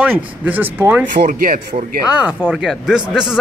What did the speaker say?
Point. This is point. Forget, forget. Ah, forget. This is.